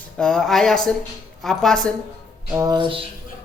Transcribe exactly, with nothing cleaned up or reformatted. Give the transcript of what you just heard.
I असेल, आपा असेल. अ,